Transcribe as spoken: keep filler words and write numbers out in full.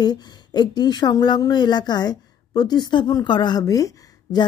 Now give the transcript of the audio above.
একটি সংলগ্ন এলাকায় প্রতিস্থাপন করা হবে, যা।